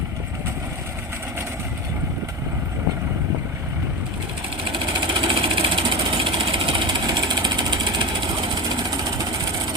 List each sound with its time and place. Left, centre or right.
4.7 s vehicle: right